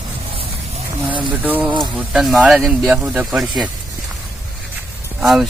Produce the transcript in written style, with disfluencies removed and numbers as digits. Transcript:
મારે બેટું હોટલ માળે જઈને બેહવું તો પડશે જ. આવે.